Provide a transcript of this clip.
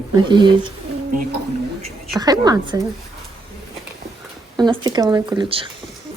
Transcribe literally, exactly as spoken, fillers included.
Офігеть. Мій ключ. Та хай мацає. У нас тільки вони колючі.